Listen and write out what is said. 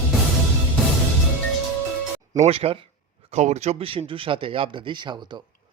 নমস্কার, খবর 24 ইন্টুর সাথে আপনাদের স্বাগত।